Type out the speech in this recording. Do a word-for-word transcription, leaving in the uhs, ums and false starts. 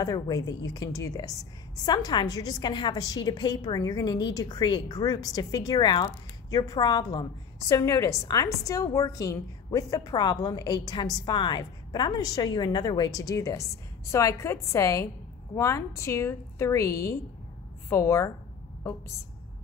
Another way that you can do this. Sometimes you're just gonna have a sheet of paper and you're gonna need to create groups to figure out your problem. So notice I'm still working with the problem eight times five, but I'm gonna show you another way to do this. So I could say one, two, three, four, oops.